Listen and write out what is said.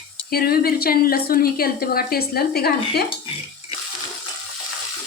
हिरवी मिरची आणि लसूण ही केलते बघा टेसलं, ते घालते.